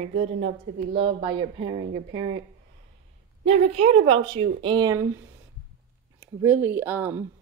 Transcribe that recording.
Good enough to be loved by your parent. Your parent never cared about you. And really,